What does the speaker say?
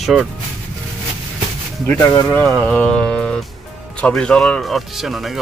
Shirt दुईवटा गरेर $26.38 भनेको।